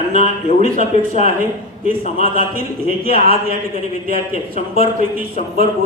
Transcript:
त्यांना एवढीच अपेक्षा आहे की समाजातील हे जे आज या ठिकाणी विद्यार्थी आहेत, 100 पैकी 100 गुण.